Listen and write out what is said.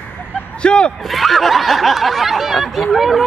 Shoo!